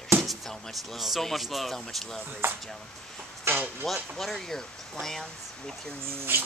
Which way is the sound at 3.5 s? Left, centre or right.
Right.